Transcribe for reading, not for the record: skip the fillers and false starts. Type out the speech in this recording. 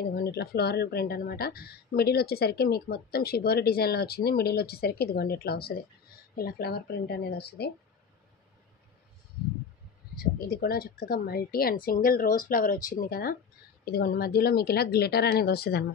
ఇదిగోండి ఇట్లా floral print అనమాట. మిడిల్ వచ్చేసరికి మీకు మొత్తం షిబోరి డిజైన్లో వచ్చింది. మిడిల్ వచ్చేసరికి ఇదిగోండి ఇట్లా వస్తుంది, ఇలా ఫ్లవర్ ప్రింట్ అనేది వస్తుంది. సో ఇది కూడా చక్కగా multi and single rose flower వచ్చింది కదా. ఇదిగోండి మధ్యలో మీకు ఇలా గ్లిటర్ అనేది వస్తుంది అనమాట.